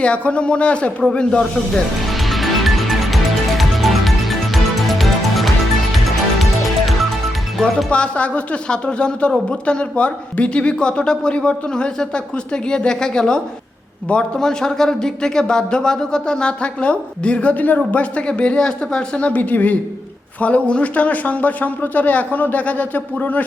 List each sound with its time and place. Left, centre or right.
0.0 s a man's voice: left
2.3 s music: centre
7.9 s a man's voice: centre